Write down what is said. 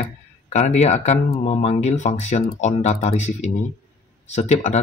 Karena dia akan memanggil function onDataReceive ini setiap ada